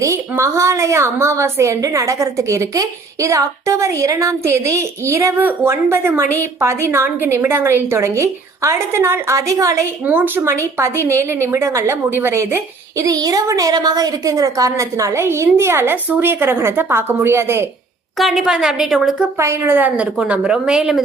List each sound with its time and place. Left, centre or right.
0.0 s a woman's voice: right
10.0 s a woman's voice: right
10.4 s a woman's voice: right
13.1 s a woman's voice: right
18.2 s a woman's voice: centre
19.4 s a woman's voice: right
19.7 s a woman's voice: right; by 21.0 s centre